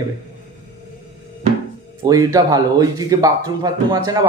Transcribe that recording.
ওইটা ভালো, ওই দিকে বাথরুম ফাথরুম আছে না।